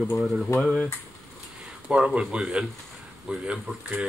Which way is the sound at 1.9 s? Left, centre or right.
Centre.